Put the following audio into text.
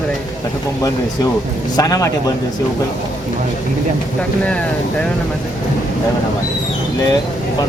Petrol pump બંધ રહેશે એવું શાના માટે બંધ રહેશે એવું કંઈ? ટ્રકના ડ્રાઈવરના માટે. ડ્રાઈવરના માટે. એટલે પણ.